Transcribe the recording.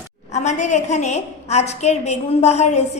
আমাদের এখানে আজকের বেগুন বাহার রেসিপি।